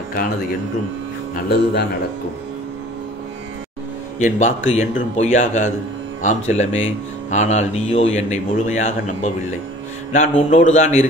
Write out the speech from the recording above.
உனக்கானது என்றும் நல்லதுதான் நடக்கும். என் வாக்கு என்றும் பொய்யாகாது. ஆம் செல்லமே, ஆனால் நீயோ என்னை முழுமையாக நம்பவில்லை. நான் உன்னோடு தான்.